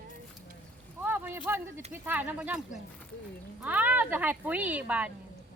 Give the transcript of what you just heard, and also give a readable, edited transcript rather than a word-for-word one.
โอ้พญพ่นก็จะปิดท้ายน้ำบ่ย่ำขึ้น อ้าวจะให้ปุ๋ยอีกบาดนี้